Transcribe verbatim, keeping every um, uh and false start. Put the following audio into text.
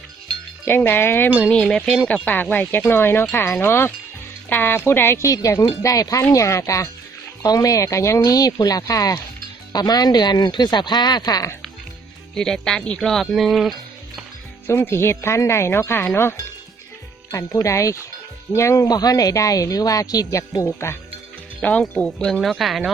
จังใดมื้อนี้แม่เพ่นก็ฝากไว้จักหน่อยเนาะค่ะเนาะ ถ้าผู้ใดคิดอยากได้พันธุ์หญ้ากะ ของแม่ก็ยังมีผู้ละค่ะ ประมาณเดือนพฤษภาค่ะ หรือได้ตัดอีกรอบนึง ซุ่มสิเฮ็ดพันธุ์ได้เนาะค่ะเนาะ คันผู้ใด ยังบ่ทันได้ได้หรือว่าคิดอยากปลูกอะ ลองปลูกเบิ่งเนาะค่ะเนาะ